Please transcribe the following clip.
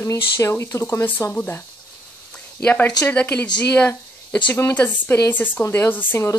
Me encheu e tudo começou a mudar. E a partir daquele dia, eu tive muitas experiências com Deus, o Senhor.